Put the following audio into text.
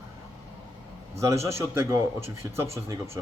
W zależności od tego, oczywiście, co przez niego przechodzi.